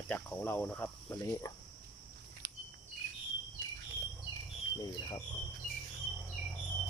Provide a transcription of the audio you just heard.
จักรของเรานะครับวันนี้ นี่นะครับ